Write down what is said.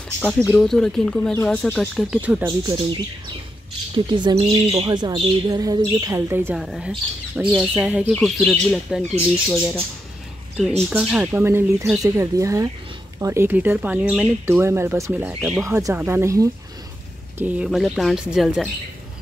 काफ़ी ग्रोथ हो रखी है, इनको मैं थोड़ा सा कट करके छोटा भी करूँगी क्योंकि ज़मीन बहुत ज़्यादा इधर है तो ये फैलता ही जा रहा है। और ये ऐसा है कि खूबसूरत भी लगता है इनकी लीव्स वगैरह। तो इनका खात्मा मैंने लीथर से कर दिया है और 1 लीटर पानी में मैंने 2 ml बस मिलाया था, बहुत ज़्यादा नहीं कि मतलब प्लांट्स जल जाए।